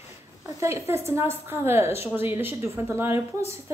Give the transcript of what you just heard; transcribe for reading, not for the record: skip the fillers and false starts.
Ta tettnaɣ, teqqar ccɣel yella acu d-ufant la réponse,